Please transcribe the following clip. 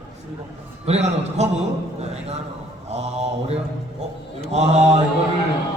오레가노 허브. 오레가노. 아, 아, 이거를.